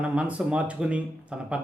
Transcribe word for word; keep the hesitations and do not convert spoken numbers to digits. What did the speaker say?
మనసు మార్చుకుని తన.